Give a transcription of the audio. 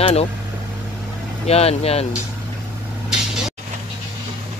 Yan, oh. Yan, yan.